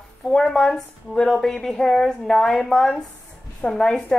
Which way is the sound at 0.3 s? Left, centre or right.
Centre.